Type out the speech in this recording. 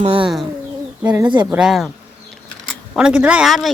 வேறு என்ன செய்ய போகிற? உனக்கு இதெல்லாம் யார் வாங்கி?